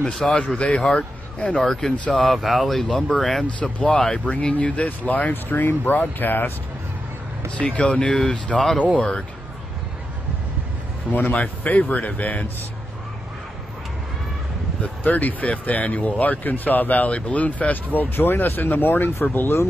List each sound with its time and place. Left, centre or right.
0.2 s speech: centre
1.6 s speech: centre
2.1 s speech: centre
4.3 s speech: left
7.5 s a man's voice: left
11.1 s speech: left
14.8 s speech: left
18.1 s speech: left